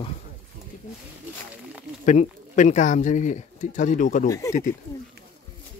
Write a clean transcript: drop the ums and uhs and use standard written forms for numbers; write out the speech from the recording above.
เป็นกามใช่ไหมพี่ที่เท่าที่ดูกระดูกที่ติด